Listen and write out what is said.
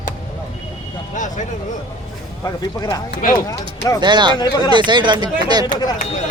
కొద్దిగా సైడ్ రండి.